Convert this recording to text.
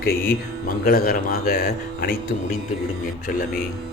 மங்களகரமாக அனைத்து முடிந்து விடும் என் செல்லமே.